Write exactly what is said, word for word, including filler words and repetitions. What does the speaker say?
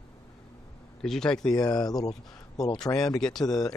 Did you take the uh, little little tram to get to the